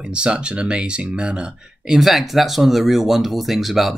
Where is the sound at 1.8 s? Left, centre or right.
Centre.